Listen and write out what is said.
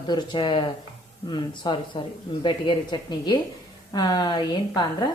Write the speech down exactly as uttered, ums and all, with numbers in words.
ಚ ಸಾರಿ ಸಾರಿ ಬೆಟಗೇರಿ ಚಟ್ನಿಗೆ. ಏನಪ್ಪ ಅಂದ್ರೆ.